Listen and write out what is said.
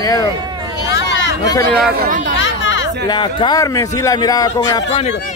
Miedo. No se miraba con... La Carmen sí la miraba con el pánico.